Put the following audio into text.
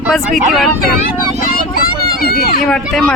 खूपच भीती वाटते, भीती वाटते.